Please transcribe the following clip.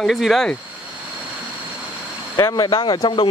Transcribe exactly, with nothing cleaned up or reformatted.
Cái gì đây? Em lại đang ở trong đồng.